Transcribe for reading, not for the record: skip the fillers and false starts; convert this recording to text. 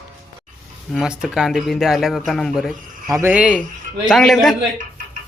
मस्त कांदे बिंदे आल्यात आता, नंबर एक. अबे, चांगले आहेत का?